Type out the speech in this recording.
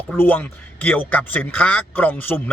ลวงเกี่ยวกับสินค้ากล่องสุ่ม